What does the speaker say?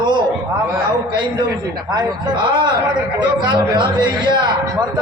આવું કઈ દઉં છું. હા, તો કાલ ભેળા થઈ ગયા.